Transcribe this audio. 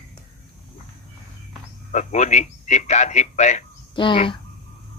หูดีทิพย์ตาทิพย์ไป จ้า